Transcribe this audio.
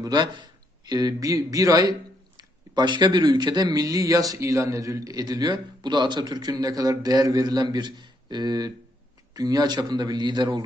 Bu da bir ay başka bir ülkede milli yas ilan ediliyor. Bu da Atatürk'ün ne kadar değer verilen bir dünya çapında bir lider olduğunu.